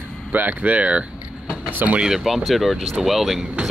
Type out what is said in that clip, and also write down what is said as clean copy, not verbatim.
Back there, someone either bumped it or just the welding.